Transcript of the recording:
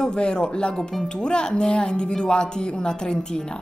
Ovvero l'agopuntura, ne ha individuati una trentina.